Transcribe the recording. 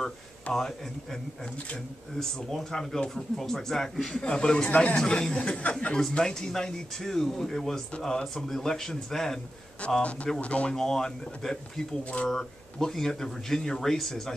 And this is a long time ago for folks like Zach, but it was 1992. It was some of the elections then that were going on that people were looking at the Virginia races. I